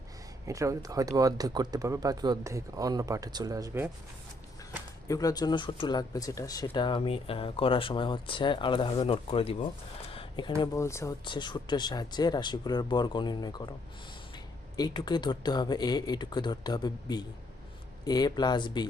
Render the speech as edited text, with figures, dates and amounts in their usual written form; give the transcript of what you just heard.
এটা হয়তো অর্ধেক করতে পারবে, বাকি অর্ধেক অন্য পাঠে চলে আসবে। এগুলোর জন্য সূত্র লাগবে যেটা, সেটা আমি করার সময় হচ্ছে আলাদাভাবে নোট করে দিব। এখানে বলছে হচ্ছে সূত্রের সাহায্যে রাশিগুলোর বর্গ নির্ণয় করো। এইটুকুই ধরতে হবে এ, এইটুকুই ধরতে হবে বি, এ প্লাস বি।